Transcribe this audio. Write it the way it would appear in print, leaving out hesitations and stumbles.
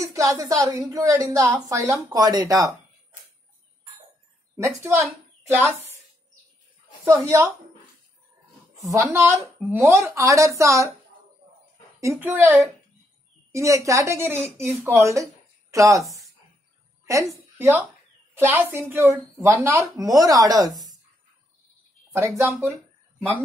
These classes are included in the phylum Chordata. Next one, class. So here one or more orders are included in a category is called class. Hence here class include one or more orders. For example,